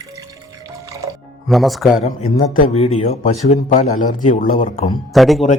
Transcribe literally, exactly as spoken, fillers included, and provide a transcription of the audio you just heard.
നമസ്കാരം. ഇന്നത്തെ വീഡിയോ പശുവിൻ പാൽ അലർജി ഉള്ളവർക്കും തടി.